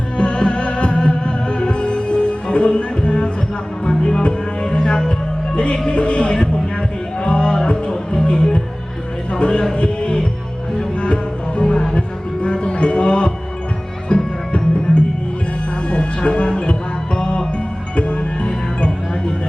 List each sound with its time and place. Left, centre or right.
0.2 s music: left
5.9 s music: left
15.9 s a sound: left
17.2 s music: left